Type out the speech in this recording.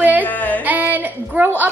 With and grow up.